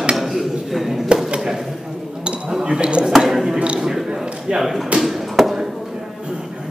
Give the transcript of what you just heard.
Okay. You think it was there, you think it was here? Yeah, we can.